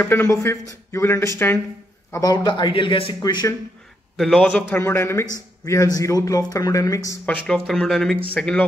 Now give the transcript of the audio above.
Chapter number 5th, you will understand about the ideal gas equation, the laws of thermodynamics. We have zeroth law of thermodynamics, first law of thermodynamics, second law.